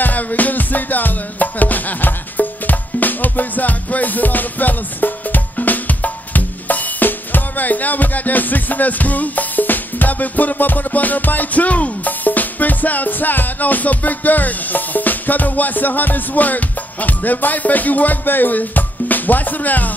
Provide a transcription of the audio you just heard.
Ivory, good to see you, darling. Oh, big time crazy and all the fellas. All right, now we got that 6 in that screw. Now we put them up on the bottom of the mic too. Big Town Ty and also Big Dirt. Come and watch the hunters work. They might make you work, baby. Watch them now.